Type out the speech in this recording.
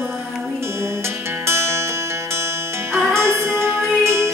Warrior. I am still.